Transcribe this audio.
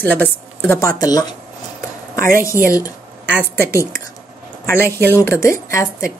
Syllabus இதை பார்த்துடலாம். அழகியல், ஆஸ்தட்டிக். அழகியல்ன்றது ஆஸ்தட்டிக்.